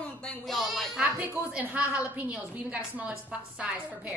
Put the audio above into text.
Thing we all like. Hot pickles and hot jalapenos. We even got a smaller size for Paris.